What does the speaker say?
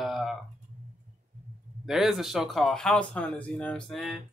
There is a show called House Hunters, you know what I'm saying?